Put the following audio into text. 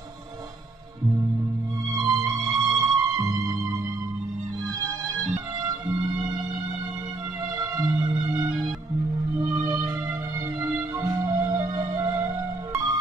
(no speech)